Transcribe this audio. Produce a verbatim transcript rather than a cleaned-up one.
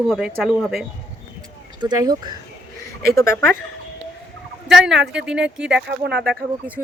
হবে, চালু হবে। তো যাই হোক, এই তো ব্যাপার। জানি না আজকের দিনে কি দেখাবো না দেখাবো কিছু।